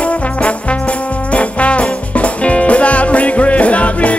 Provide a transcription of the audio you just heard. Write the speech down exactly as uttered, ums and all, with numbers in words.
Without regret.